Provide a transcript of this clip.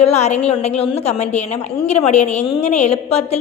ആരെങ്കിലും ഉണ്ടെങ്കിൽ ഒന്ന് കമൻറ്റ് ചെയ്യണേ. ഭയങ്കര മടിയാണ്. എങ്ങനെ എളുപ്പത്തിൽ.